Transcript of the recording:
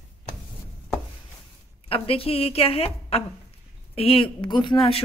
अब देखिए ये क्या है, अब ये गूंथना।